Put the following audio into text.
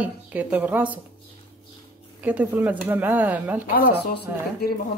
كيطيب راسو، كيطيب في الماء زعما مع الكفتة. مع la sauce اللي كديري معها.